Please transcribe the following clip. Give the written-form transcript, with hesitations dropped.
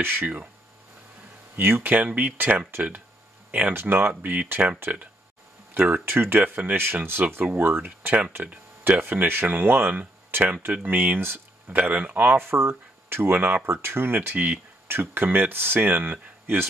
Issue. You can be tempted and not be tempted. There are two definitions of the word tempted. Definition 1, tempted means that an offer to an opportunity to commit sin is